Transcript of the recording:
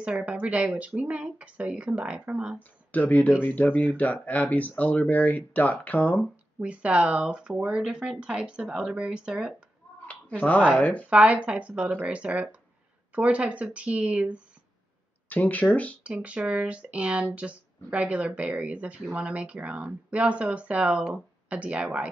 Syrup every day, which we make, so you can buy it from us. www.abbyselderberry.com. We sell 4 different types of elderberry syrup. There's 5 types of elderberry syrup, 4 types of teas, tinctures, and just regular berries if you want to make your own. We also sell a DIY